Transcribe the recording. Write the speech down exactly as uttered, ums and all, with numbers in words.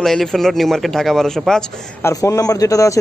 Elephant Road, New Market, Dhaka বারোশো পাঁচ। আর phone number যেটা দেওয়া আছে।